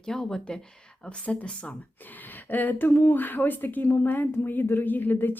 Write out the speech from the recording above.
Притягувати все те саме. Тому ось такий момент, мої дорогі глядачі.